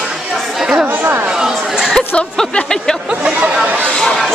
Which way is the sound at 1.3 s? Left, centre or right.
Centre.